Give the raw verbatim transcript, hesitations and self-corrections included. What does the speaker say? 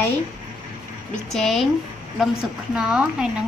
ប៊ីចេង ដុំស៊ុបខ្នុរ ហើយនិង